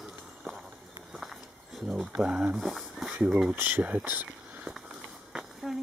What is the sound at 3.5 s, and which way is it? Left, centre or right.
Speech, right.